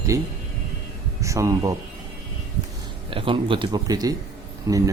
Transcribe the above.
সম্ভব। এখন গতি প্রকৃতি নির্ণয়।